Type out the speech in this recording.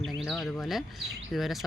ഉണ്ടെങ്കിലോ അതുപോലെ ഇതുവരെ.